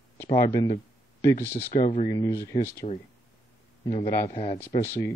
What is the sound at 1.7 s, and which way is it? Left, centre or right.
Speech, left.